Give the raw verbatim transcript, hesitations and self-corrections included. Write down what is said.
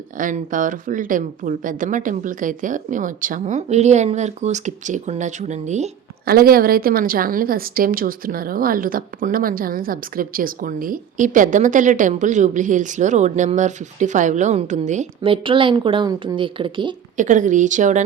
And powerful temple పెద్దమ్మ టెంపుల్కి అయితే మేము వచ్చాము. వీడియో ఎండ్ వరకు స్కిప్ చేయకుండా చూడండి. అలాగే ఎవరైతే మన ఛానల్ని ఫస్ట్ టైం చూస్తున్నారో వాళ్ళు తప్పకుండా మన ఛానల్ని సబ్స్క్రైబ్ చేసుకోండి. ఈ పెద్దమ్మ తల్లి టెంపుల్ జూబ్లీ హిల్స్లో road number fifty ఫైవ్లో ఉంటుంది. మెట్రో లైన్ కూడా ఉంటుంది ఇక్కడికి. ఇక్కడికి రీచ్ అవ్వడానికి.